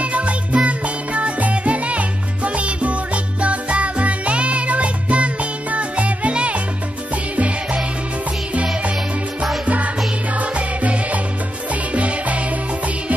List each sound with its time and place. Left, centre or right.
0.0 s music: right
10.3 s music: right